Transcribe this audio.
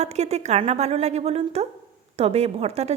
ভাত খেতে কার না ভালো লাগে বলুন তো? তবে ভর্তাটা।